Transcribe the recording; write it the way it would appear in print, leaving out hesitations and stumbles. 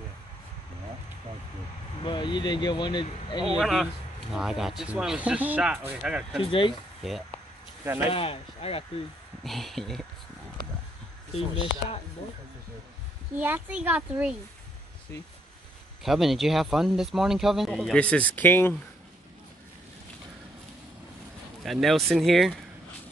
Yeah, sounds good. But you didn't get one of any of these. No, I got two. This one was just shot. Okay, I got Two Jakes? Yeah. Got a knife. Trash. I got three. Three missed shot, boy. He actually got three. See? Kelvin, did you have fun this morning, Kelvin? This is King. Got Nelson here.